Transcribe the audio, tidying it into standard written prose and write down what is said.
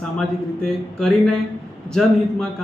સામાજિક રીતે કરીને જનહિતમાં.